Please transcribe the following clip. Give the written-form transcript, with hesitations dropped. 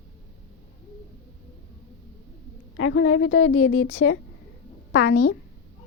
এখন এর ভিতরে দিয়ে দিচ্ছে পানি।